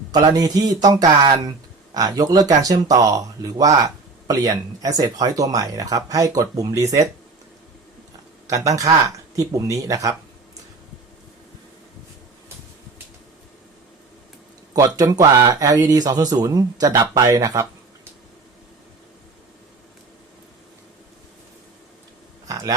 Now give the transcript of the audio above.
กรณีที่ต้องการ ยกเลิกการเชื่อมต่อหรือว่าเปลี่ยน Access Point ตัวใหม่นะครับ ให้กดปุ่ม Reset การตั้งค่าที่ปุ่มนี้นะครับ กดจนกว่า LED 200 จะดับไปนะครับ แล้